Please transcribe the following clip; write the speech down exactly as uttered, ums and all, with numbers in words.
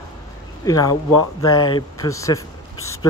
You know, what they specific.